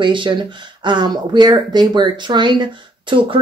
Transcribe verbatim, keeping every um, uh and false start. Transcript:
Um, where they were trying to create.